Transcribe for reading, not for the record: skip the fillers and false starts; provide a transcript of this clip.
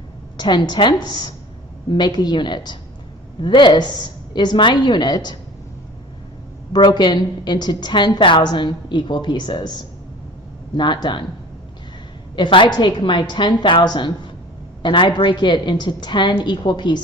10 tenths make a unit. This is my unit broken into 10,000 equal pieces. Not done. If I take my 10,000th and I break it into 10 equal pieces,